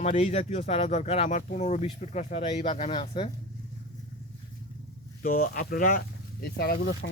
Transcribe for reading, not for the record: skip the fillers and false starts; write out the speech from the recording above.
আমার এই জাতীয় চারা দরকার। আমার 15-20 ফুট চারা এই বাগানে আছে। তো আপনারা এই চারাগুলো।